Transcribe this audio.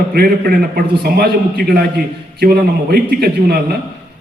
ಪ್ರೇರೇಪಣೆಯನ್ನು ಪಡೆದು ಸಮಾಜಮುಖಿಗಳಾಗಿ ಕೇವಲ ನಮ್ಮ ವೈಯಕ್ತಿಕ ಜೀವನ ಅಲ್ಲ.